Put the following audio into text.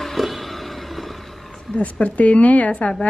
Sudah seperti ini ya sahabat.